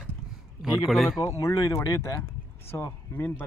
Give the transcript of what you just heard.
ನೋಡ್ಕೊಳ್ಳಿ. ಮುಳ್ಳು ಇದು ಹೊಡೆಯುತ್ತೆ. ಸೊ ಮೀನು.